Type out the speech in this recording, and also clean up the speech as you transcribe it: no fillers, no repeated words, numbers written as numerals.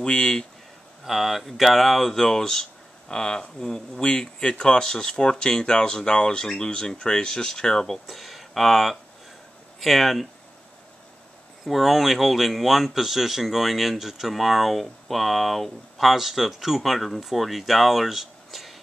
We got out of those. It cost us $14,000 in losing trades, just terrible. And we're only holding one position going into tomorrow, positive $240.